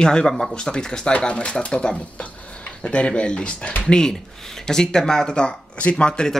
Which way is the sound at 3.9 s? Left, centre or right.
Centre.